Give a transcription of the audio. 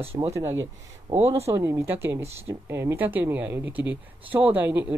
下手投げ、阿武咲に御嶽海が寄り切り、正代に。